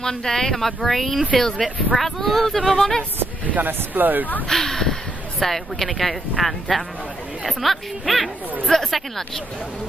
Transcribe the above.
One day and my brain feels a bit frazzled, if I'm honest. You're gonna explode. So we're gonna go and get some lunch. So, second lunch.